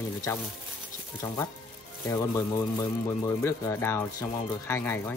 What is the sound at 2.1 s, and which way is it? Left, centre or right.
Speech, centre.